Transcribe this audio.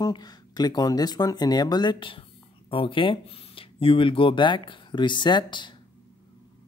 Click on this one, enable it. Okay, you will go back, reset.